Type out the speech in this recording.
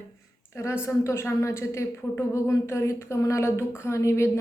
तर संतोष अण्णाचे ते फोटो बघून तर इतकं मनाला दुःख आणि वेदना.